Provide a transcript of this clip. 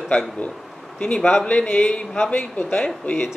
থাকব। তিনি ভাবলেন এইভাবেই বোধহয় হয়ে।